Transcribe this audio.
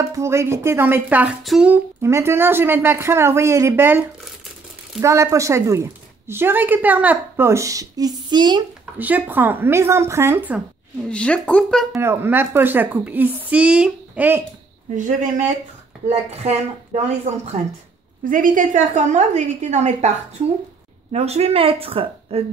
Pour éviter d'en mettre partout. Et maintenant, je vais mettre ma crème. Alors, vous voyez, elle est belle dans la poche à douille. Je récupère ma poche ici. Je prends mes empreintes. Je coupe. Alors, ma poche, je la coupe ici. Et je vais mettre la crème dans les empreintes. Vous évitez de faire comme moi, vous évitez d'en mettre partout. Alors, je vais mettre